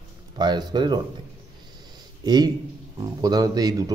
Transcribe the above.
পাই আর স্কোয়ারের অর্ধেক। এই প্রধানত এই দুটো।